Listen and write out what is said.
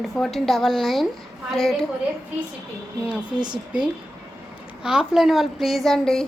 1499 rate. Courier, free shipping. Free shipping. Offline వాళ్ళు please అండి.